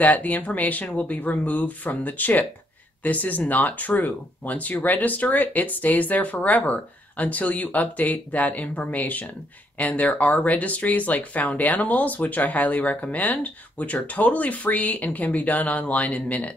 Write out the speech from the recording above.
That the information will be removed from the chip. This is not true. Once you register it, it stays there forever until you update that information. And there are registries like Found Animals, which I highly recommend, which are totally free and can be done online in minutes.